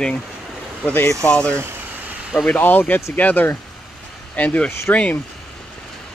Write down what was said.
With a father, where we'd all get together and do a stream.